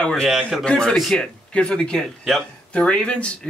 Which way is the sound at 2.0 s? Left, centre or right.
Centre.